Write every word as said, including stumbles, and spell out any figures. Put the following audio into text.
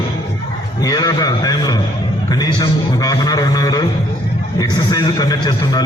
ఏదో ఒక టైంలో కనీసం ఒక half an hour, one hour exercise conduct చేస్తుండాలి.